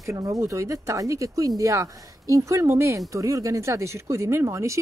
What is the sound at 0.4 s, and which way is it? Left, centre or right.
Speech, right.